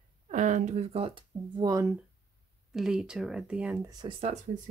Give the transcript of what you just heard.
And we've got 1 liter at the end. So it starts with